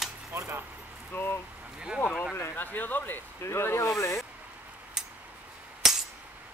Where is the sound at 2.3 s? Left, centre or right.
Left.